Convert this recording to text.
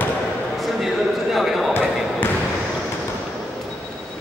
身体都尽量给它往外顶。